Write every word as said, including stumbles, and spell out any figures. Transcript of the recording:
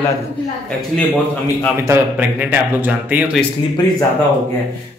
Actually बहुत अमी, Amita pregnant है, आप लोग जानते ही हो, तो स्लिपरी ज़्यादा हो गया है।